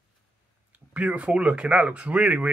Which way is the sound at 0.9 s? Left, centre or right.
Right.